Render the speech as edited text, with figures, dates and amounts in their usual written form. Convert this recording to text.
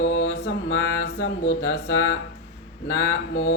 Sammāsambuddhassa. Namo